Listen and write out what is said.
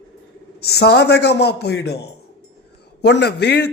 சாதகமாக போயிடும். உன்னை.